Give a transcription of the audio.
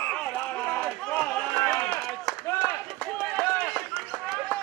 Well done, lads. Well done.